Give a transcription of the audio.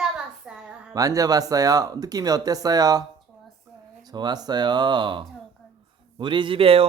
봤어요. 만져봤어요? 느낌이 어땠어요? 좋았어요. 좋았어요. 잠깐. 우리 집에.